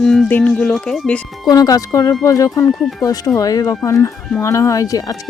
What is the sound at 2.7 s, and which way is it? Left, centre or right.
Speech, centre.